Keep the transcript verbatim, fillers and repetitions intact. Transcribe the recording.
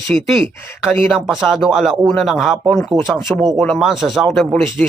City. Kaninang pasado alauna ng hapon, kusang sumuko naman sa Southern Police.